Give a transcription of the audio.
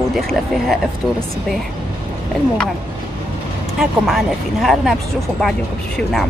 وداخله فيها فطور الصباح. المهم هاكم معنا في نهارنا باش تشوفوا بعد يوم باش نمشيو نعمل.